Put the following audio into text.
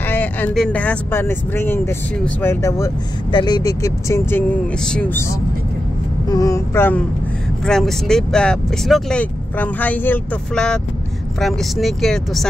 And then the husband is bringing the shoes while the lady keep changing shoes. Oh my God. From slip, it's look like from high heel to flat, from sneaker to.